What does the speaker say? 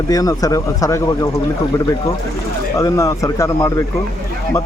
ನದಿಯನ್ನು ಸರಾಗವಾಗಿ ಹೋಗಲಿಕ್ಕೂ ಬಿಡಬೇಕು. ಅದನ್ನು ಸರ್ಕಾರ ಮಾಡಬೇಕು. ಮತ್ತು.